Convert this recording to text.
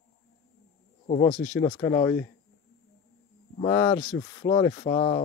Vão assistir nosso canal aí. Márcio Flora e Fauna.